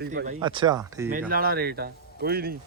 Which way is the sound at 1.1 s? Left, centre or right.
Right.